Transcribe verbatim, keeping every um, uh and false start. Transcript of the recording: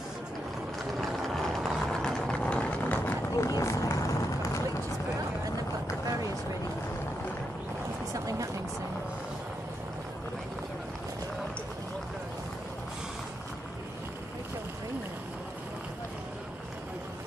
Bleachers put up and they've got the barriers ready. Must be something happening soon. Hotel Dreamland.